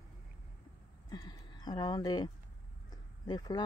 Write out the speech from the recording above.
Around the flower.